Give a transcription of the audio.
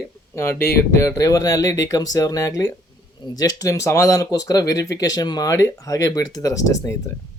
ಡ್ರೈವರ್ನೇ ಆಗಲಿ, DKMC ಅವ್ರನ್ನೇ ಆಗಲಿ, ಜಸ್ಟ್ ನಿಮ್ಮ ಸಮಾಧಾನಕ್ಕೋಸ್ಕರ ವೆರಿಫಿಕೇಷನ್ ಮಾಡಿ ಹಾಗೆ ಬಿಡ್ತಿದ್ದಾರೆ ಅಷ್ಟೇ ಸ್ನೇಹಿತರೆ.